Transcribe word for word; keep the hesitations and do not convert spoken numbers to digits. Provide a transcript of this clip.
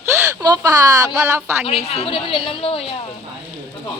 มาฝากมารับฝากหนี้สิน ไม่ได้ไปเล่นน้ำเลยอ่ะ.